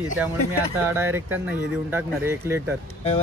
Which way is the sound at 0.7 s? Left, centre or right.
Centre.